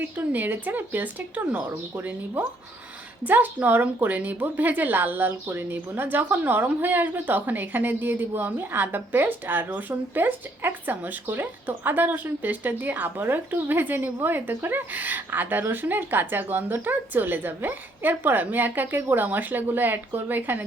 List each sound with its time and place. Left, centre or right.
0.0 s a woman's voice: right